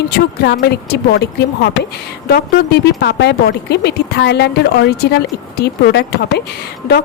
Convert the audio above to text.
300 গ্রামের একটি body cream হবে। ডক্টর দেবী papaya body cream, এটি থাইল্যান্ডের অরিজিনাল একটি প্রোডাক্ট হবে।